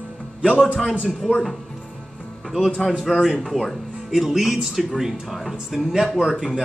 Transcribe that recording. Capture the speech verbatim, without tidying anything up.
Yellow time's important. Yellow time's very important. It leads to green time. It's the networking that